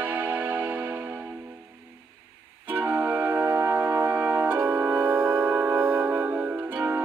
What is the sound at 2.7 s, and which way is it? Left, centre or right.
Music, right.